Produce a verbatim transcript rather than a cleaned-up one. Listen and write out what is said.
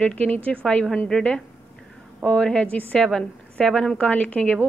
के नीचे five hundred है और है जी सेवन। सेवन हम कहाँ लिखेंगे वो?